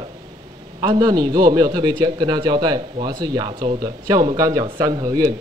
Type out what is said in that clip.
啊，那你如果没有特别跟他交代，我要是亚洲的，像我们刚刚讲三合院。